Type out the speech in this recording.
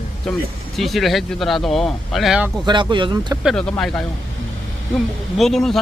좀 지시를 해주더라도 빨리 해갖고 그래갖고 요즘 택배로도 많이 가요. 이거 못 오는 사람.